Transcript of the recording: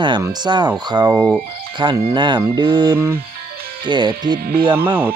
ำซาวข้าว คั้นน้ำดื่ม แก้พิษเบื่อเมา